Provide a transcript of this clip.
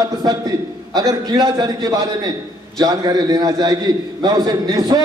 शक्ति अगर कीड़ा जड़ी के बारे में जानकारी लेना चाहेगी, मैं उसे निःशुल्क।